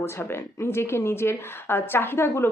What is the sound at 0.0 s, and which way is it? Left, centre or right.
A woman's voice, left.